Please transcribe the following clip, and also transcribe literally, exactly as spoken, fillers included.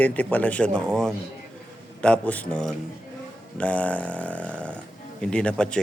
Pala siya noon. Tapos noon, na hindi na pa-check.